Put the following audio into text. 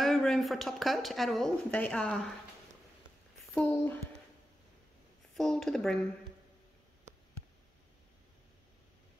No room for a top coat at all. They are full, full to the brim.